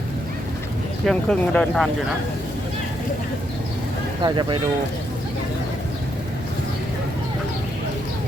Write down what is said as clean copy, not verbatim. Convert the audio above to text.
เที่ยงครึ่งเดินทันอยู่นะ ถ้าจะไปดู